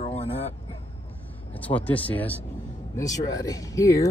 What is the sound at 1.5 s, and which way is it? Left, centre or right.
Speech, centre.